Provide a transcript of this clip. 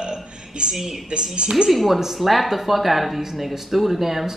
You see, the CCTV. You be want to slap the fuck out of these niggas through the damn.